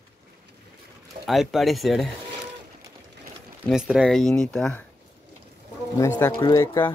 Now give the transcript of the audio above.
Al parecer, nuestra gallinita no está clueca.